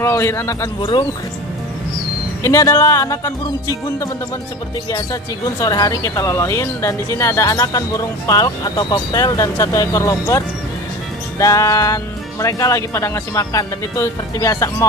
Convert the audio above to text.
Lolohin anakan burung. Ini adalah anakan burung cigun teman-teman. Seperti biasa cigun sore hari kita lolohin. Dan di sini ada anakan burung palk atau koktail dan satu ekor lovebird. Dan mereka lagi pada ngasih makan. Dan itu seperti biasa.